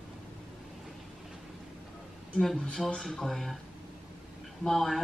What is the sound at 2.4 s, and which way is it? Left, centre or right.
Speech, centre.